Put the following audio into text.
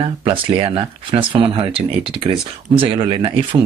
Plus leyana funa sifumane 180 degrees. Umzekelo lena if.